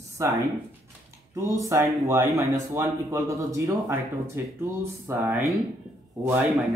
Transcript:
Sin 2 sin y minus 1 equal কত? 0। আরেকটা হচ্ছে 2 sin y।